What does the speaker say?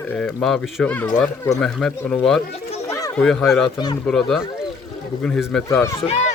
Mavişe Unuvar ve Mehmet Unuvar koyu hayratının burada bugün hizmete açtık.